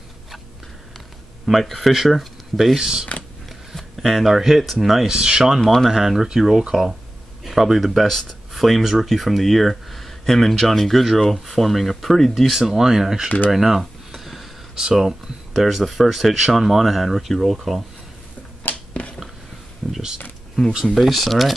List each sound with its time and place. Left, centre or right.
1.4 s speech: centre
3.1 s creak: left
3.4 s a sound: centre
4.8 s speech: centre
5.1 s speech: right
5.6 s speech: centre
5.9 s speech: centre
12.5 s speech: centre
13.5 s a sound: centre
14.8 s speech: centre
18.7 s a sound: left
19.8 s a sound: centre
20.8 s speech: centre